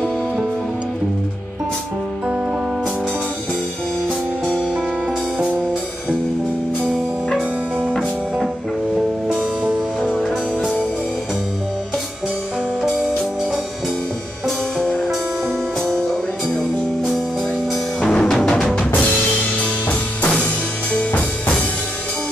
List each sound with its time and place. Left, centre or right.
9.3 s music: centre
14.8 s music: centre
18.0 s music: centre
19.6 s music: left
20.9 s drum kit: centre